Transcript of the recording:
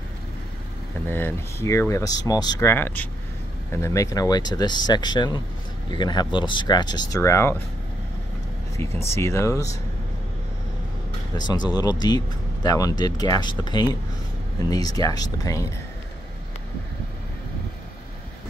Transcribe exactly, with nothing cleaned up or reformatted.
And then here we have a small scratch. And then making our way to this section, you're gonna have little scratches throughout, if you can see those. This one's a little deep. That one did gash the paint, and these gash the paint.